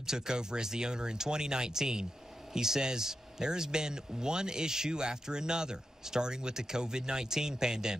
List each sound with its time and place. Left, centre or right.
0.0 s speech: right